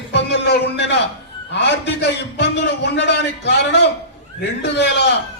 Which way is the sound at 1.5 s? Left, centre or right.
Left.